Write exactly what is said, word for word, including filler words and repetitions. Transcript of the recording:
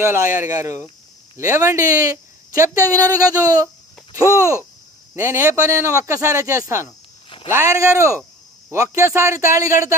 Lawyer గారు లేవండి, చెప్తే వినరు కదూ. థూ, నేను ఏ పనైనా ఒక్కసారే చేస్తాను. లాయర్ గారు ఒకేసారి తాళి కడతా.